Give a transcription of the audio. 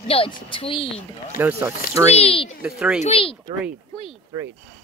No, it's Tweed. No, it's not. Tweed. The three. Tweed. Three. Tweed. Three.